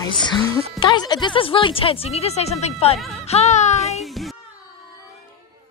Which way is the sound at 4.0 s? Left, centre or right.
Centre.